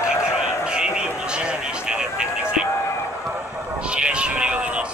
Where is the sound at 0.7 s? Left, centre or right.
Centre.